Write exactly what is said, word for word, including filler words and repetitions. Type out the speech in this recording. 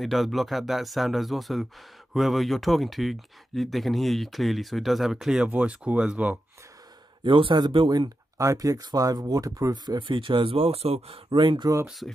It does block out that sound as well, so whoever you're talking to, you, they can hear you clearly. So it does have a clear voice call as well. It also has a built-in I P X five waterproof feature as well, so raindrops, if